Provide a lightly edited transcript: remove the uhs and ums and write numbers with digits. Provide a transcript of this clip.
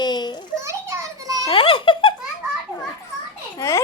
குடிக்க வருதுல.